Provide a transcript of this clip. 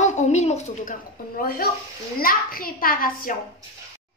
En mille morceaux. دوكا نروحو la préparation.